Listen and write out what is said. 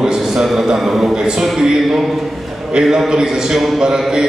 Que se está tratando. Lo que estoy pidiendo es la autorización para que